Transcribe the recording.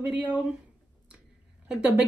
Video, like the big.